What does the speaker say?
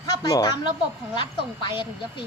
ถ้าไปตามระบบของรัฐส่งไปอะถึงจะฟรี